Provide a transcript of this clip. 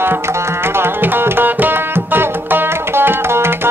(no speech)